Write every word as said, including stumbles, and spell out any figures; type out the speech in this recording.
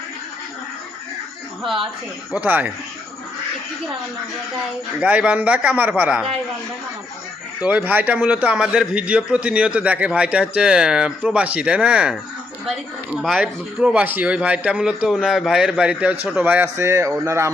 হ্যাঁ, আছে। কোথায়? একটি গ্রামের নাম গাই গাইবান্ধা কামারপাড়া। গাইবান্ধা কামারপাড়া। তো ওই ভাইটা মূলত আমাদের ভিডিও প্রতিনিয়ত দেখে। ভাইটা হচ্ছে আহ, প্রবাসী, তাই না? বাড়িতে। ভাই প্রবাসী। ওই ভাইটা মূলত ওনার ভাইয়ের বাড়িতে ছোট ভাই আছে, ওনার।